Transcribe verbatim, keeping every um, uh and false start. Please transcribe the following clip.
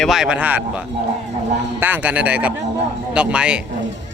ไหว้พระธาตุบ่ ต่างกันใดกับ ดอกไม้